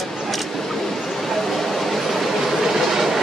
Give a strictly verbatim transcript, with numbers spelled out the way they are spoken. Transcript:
(no speech)